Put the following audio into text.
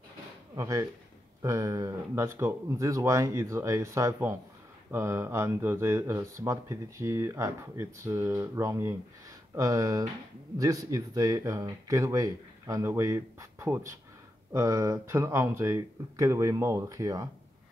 Okay, let's go. This one is a cell phone, and the SmartPTT app it's running. This is the gateway, and we put turn on the gateway mode here.